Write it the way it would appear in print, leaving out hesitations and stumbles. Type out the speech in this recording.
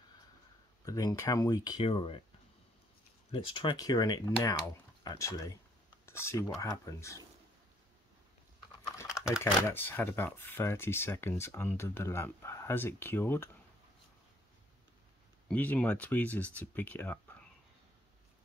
But then can we cure it? Let's try curing it now, actually, to see what happens. Okay, that's had about 30 seconds under the lamp. Has it cured? I'm using my tweezers to pick it up.